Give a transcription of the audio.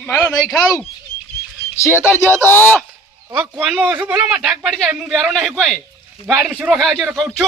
મારે નહીં ખાવું. શેતર ગયો તો. હવે કોનમાં ઓછું બોલો, માં ઢાક પડી જાય. હું બેરો નહીં કોઈ. વાડમાં શીરો ખાવા છે કહું છું.